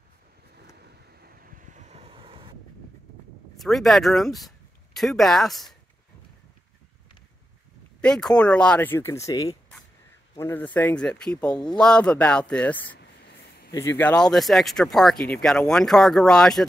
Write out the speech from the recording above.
Three bedrooms, two baths, big corner lot as you can see. One of the things that people love about this is you've got all this extra parking. You've got a one-car garage that's